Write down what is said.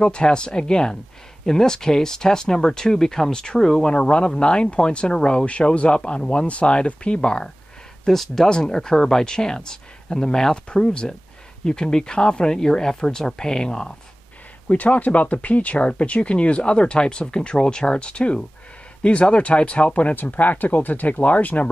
Tests again. In this case, test number 2 becomes true when a run of 9 points in a row shows up on one side of P bar. This doesn't occur by chance, and the math proves it. You can be confident your efforts are paying off. We talked about the P chart, but you can use other types of control charts too. These other types help when it's impractical to take large numbers.